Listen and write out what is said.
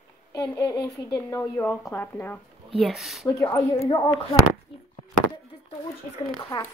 And if you didn't know, you're all clapped now. Yes. Look, you're all clapped. The Doge is gonna clap.